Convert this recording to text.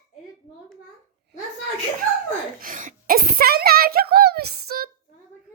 Evet, ne oldu lan? Lan sen erkek olmuş. E sen de erkek olmuşsun. Sana bakın.